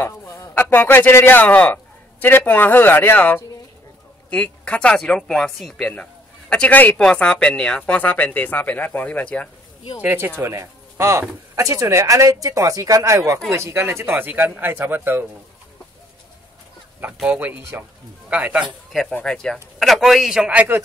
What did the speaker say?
啊，搬过这个了后吼，这个搬好啊了后，伊较早是拢搬四遍啦，啊，这个伊搬三遍尔，搬三遍，第三遍爱搬去来遮，这个7寸的，吼，啊，7寸的，按呢这段时间爱偌久的时间呢？这段时间爱差不多有6个月以上，才会当起搬到遮。啊，6个月以上爱阁。